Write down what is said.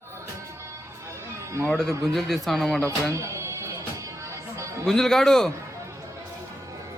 మావాడైతే గుంజలు తీస్తాను అన్నమాట ఫ్రెండ్స్. గుంజలు కాడు.